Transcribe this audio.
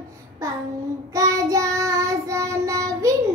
పంకజాసన.